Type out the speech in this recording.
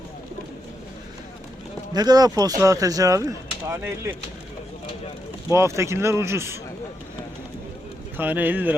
Ne kadar posta Ateş abi? Tane 50. Bu haftakiler ucuz. Tane 50 lira.